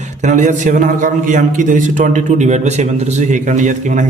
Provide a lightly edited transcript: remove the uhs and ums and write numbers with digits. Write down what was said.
তেনেহ'লে ইয়াত 7 অহাৰ কাৰণ কি? আমি কি ধৰিছোঁ? 22 divide by 7 ধৰিছোঁ। সেইকাৰণে ইয়াত কিমান আহিছে?